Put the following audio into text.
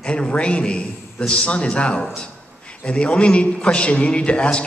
and rainy, the sun is out. And the only question you need to ask